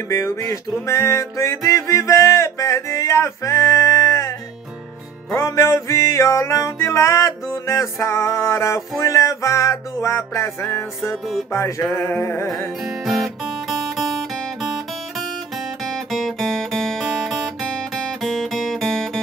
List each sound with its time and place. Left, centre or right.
0.5 s music: left
12.8 s guitar: centre
15.1 s music: centre